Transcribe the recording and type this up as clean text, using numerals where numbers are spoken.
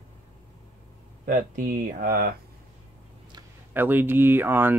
That the LED on